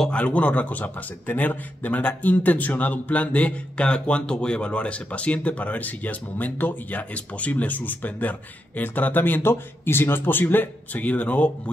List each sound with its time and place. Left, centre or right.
0.1 s speech: left